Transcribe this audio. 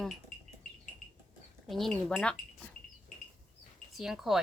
ได้ยินอยู่บ่เนาะ เสียงข่อย